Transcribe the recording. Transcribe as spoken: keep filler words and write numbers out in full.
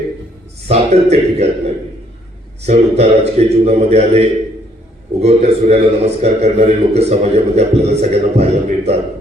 सातत्य टिकत नाही. चढ उतार राजकीय जीवनामध्ये आले, उगवत्या सूर्याला नमस्कार करणारे लोक समाजामध्ये आपल्याला सगळ्यांना पाहायला मिळतात.